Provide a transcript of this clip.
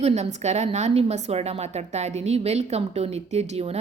ನಮಸ್ಕಾರ, ನಾನು ನಿಮ್ಮ ಸ್ವರ್ಣ ಮಾತಾಡ್ತಾ ಇದ್ದೀನಿ. Welcome to ನಿತ್ಯ ಜೀವನ.